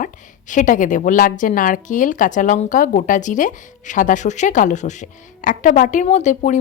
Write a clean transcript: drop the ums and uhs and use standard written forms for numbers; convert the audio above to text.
সেটাকে দেবো। লাগছে নারকেল, কাঁচা লঙ্কা, গোটা জিরে, সাদা সর্ষে, কালো সর্ষে। একটা বাটির মধ্যে।